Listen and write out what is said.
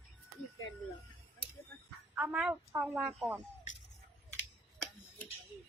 เอาไม้ทองวางก่อน